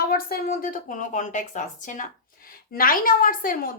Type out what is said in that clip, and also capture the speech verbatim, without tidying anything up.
আওয়ার্সের মধ্যে তো কোনো কন্ট্যাক্টস আসছে না। নাইন আওয়ার্সের মধ্যে।